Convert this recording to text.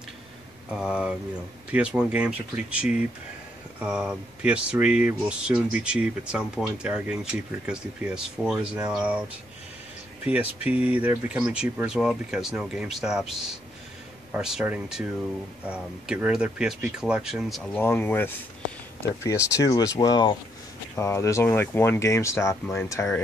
You know, PS1 games are pretty cheap. PS3 will soon be cheap at some point. They are getting cheaper because the PS4 is now out. PSP, they're becoming cheaper as well because no GameStops are starting to get rid of their PSP collections along with their PS2 as well. There's only like one GameStop in my entire